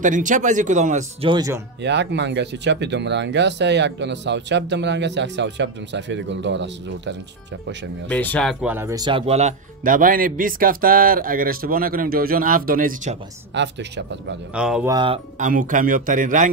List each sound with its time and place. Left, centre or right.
0.0 s speech: right
1.8 s speech: right
8.1 s speech: centre; by 13.2 s right
13.6 s speech: right
14.5 s speech: centre
15.0 s speech: right